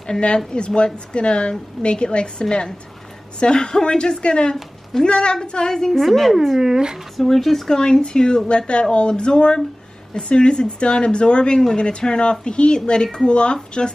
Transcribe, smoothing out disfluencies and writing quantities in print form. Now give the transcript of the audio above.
And that is what's gonna make it like cement. So we're just gonna, isn't that appetizing? Cement. So we're just going to let that all absorb. As soon as it's done absorbing, we're gonna turn off the heat, let it cool off just